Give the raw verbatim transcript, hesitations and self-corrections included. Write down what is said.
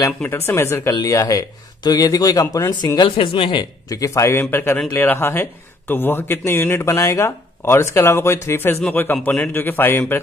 Clamp metre से major कर लिया है। तो यदि कोई component single phase में है जो कि five ampere current ले रहा है तो वह कितने यूनिट बनाएगा, और इसके अलावा कोई थ्री फेज में कोई कंपोनेंट जो कि फाइव एम्पियर।